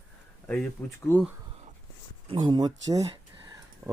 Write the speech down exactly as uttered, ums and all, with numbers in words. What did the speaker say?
এই যে পুচকু ঘুমোচ্ছে।